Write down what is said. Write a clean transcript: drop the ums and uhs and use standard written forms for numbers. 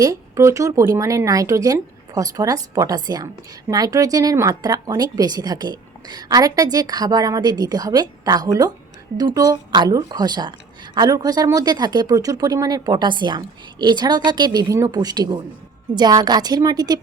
প্রচুর পরিমাণে nitrogen, phosphorus, potassium. নাইট্রোজেনের মাত্রা অনেক বেশি থাকে। আরেকটা যে খাবার আমাদের দিতে হবে তা হলো দুটো আলুর খোসা। আলুর খোসার মধ্যে থাকে প্রচুর পরিমাণের পটাশিয়াম, এছাড়াও থাকে বিভিন্ন পুষ্টিগুণ যা গাছের মাটিতে।